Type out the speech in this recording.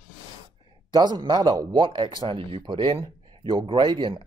Doesn't matter what x value you put in, your gradient